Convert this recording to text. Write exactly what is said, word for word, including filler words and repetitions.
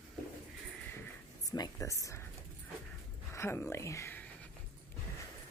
Let's make this homely.